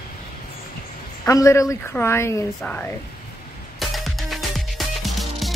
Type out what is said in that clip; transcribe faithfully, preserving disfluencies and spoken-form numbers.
I'm literally crying inside.